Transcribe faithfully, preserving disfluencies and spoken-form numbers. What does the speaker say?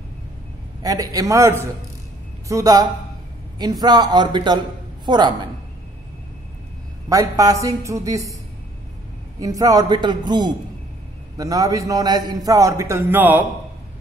And emerge through the infraorbital foramen. While passing through this infraorbital groove, the nerve is known as infraorbital nerve.